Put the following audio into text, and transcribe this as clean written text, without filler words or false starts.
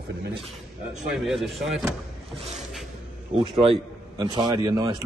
In a minute. Same here, this side. All straight and tidy and nice.